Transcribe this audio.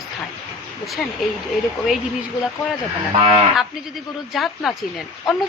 খায়, বুঝছেন? এইরকম এই জিনিসগুলো করা যাবে না। আপনি যদি গরুর জাত না চিনেন, অন্য।